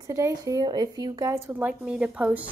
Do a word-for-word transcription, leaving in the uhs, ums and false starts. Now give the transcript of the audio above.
Today's video, if you guys would like me to post